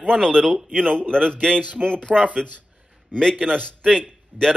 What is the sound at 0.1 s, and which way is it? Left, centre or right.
Speech, centre.